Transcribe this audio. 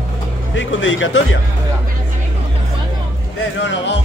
Sí, con dedicatoria. No, vamos.